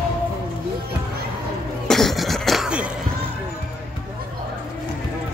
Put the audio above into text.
(no speech)